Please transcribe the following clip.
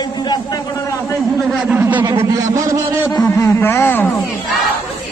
ରାସ୍ତା କଡ଼ରେ ଆସେଇ ସୁଯୋଗ ଆଜି ବିଜୟ ବାଗଦି। ଆପଣମାନେ ଖୁସି ତ?